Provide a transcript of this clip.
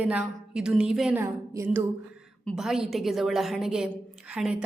ಇದು ನೀವೇನಾ ಎಂದು ಬಾಯಿ ತೆಗೆದವಳ ಹಣೆಗೆ ಹಣೆ.